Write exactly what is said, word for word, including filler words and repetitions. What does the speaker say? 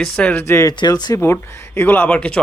যে চেলসি বুট, এগুলো আবার কিছু।